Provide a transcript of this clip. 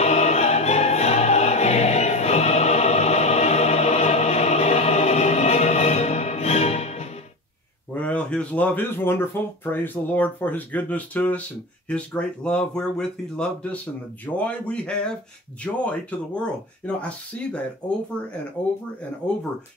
Well, his love is wonderful. Praise the Lord for his goodness to us and his great love wherewith he loved us and the joy we have, joy to the world. You know, I see that over and over and over.